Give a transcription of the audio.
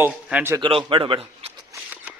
Handshake करो, बैठो बैठो।